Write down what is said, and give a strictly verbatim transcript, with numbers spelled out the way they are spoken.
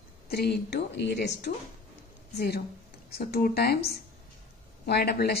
three into e raise to zero so two times y double dash.